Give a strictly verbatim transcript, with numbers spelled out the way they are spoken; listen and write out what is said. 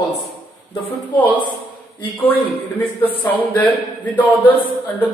The footfalls echoing, it means the sound there with the others under.